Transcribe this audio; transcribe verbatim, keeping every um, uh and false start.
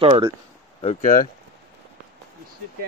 Start it. Okay. You sit down.